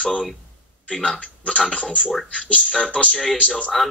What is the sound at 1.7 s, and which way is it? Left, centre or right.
Speech, left.